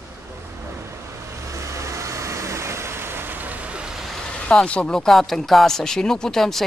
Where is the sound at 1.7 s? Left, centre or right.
Right.